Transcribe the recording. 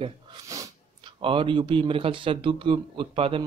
है। और यूपी मेरे ख्याल से शायद दूध उत्पादन।